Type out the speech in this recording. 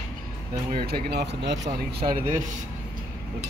Then we are taking off the nuts on each side of this, which